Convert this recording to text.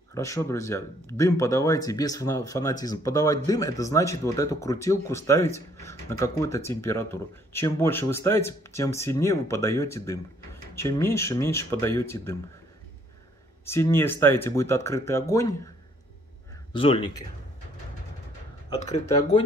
Хорошо, друзья, дым подавайте без фанатизма. Подавать дым — это значит вот эту крутилку ставить на какую-то температуру. Чем больше вы ставите, тем сильнее вы подаете дым. Чем меньше, меньше подаете дым. Сильнее ставите, будет открытый огонь в зольнике. Открытый огонь.